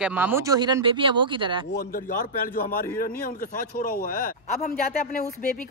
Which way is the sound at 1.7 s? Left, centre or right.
Left.